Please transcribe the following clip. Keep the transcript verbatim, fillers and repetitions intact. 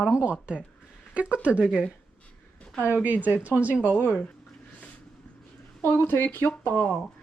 잘한 것 같아. 깨끗해, 되게. 아, 여기 이제 전신 거울. 어, 이거 되게 귀엽다.